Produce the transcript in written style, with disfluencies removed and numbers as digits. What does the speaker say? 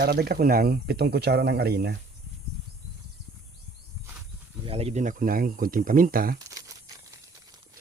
Daradag ako ng 7 kutsara ng harina. Maglalagay din ako ng kunting paminta.